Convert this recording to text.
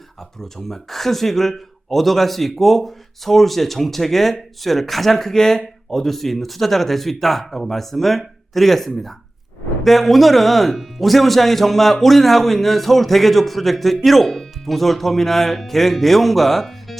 앞으로 정말 큰 수익을 얻어갈 수 있고 서울시의 정책의 수혜를 가장 크게 얻을 수 있는 투자자가 될 수 있다라고 말씀을 드리겠습니다. 네, 오늘은 오세훈 시장이 정말 올인하고 있는 서울 대개조 프로젝트 1호 동서울터미널 계획 내용과